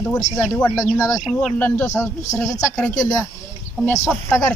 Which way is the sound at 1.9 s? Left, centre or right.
Left.